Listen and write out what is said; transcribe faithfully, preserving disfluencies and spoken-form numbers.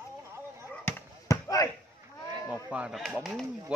Một pha đập bóng.